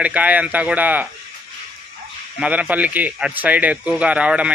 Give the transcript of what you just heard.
కాయ అంతా కూడా మదనపల్లికి అటు సైడ్ ఎక్కువగా రావడం.